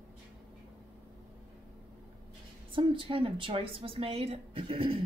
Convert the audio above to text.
Some kind of choice was made.